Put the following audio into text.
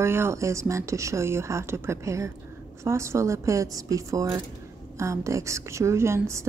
Tutorial is meant to show you how to prepare phospholipids before the extrusion.